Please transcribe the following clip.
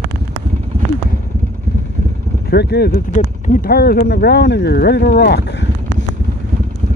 Trick is just to get two tires on the ground and you're ready to rock.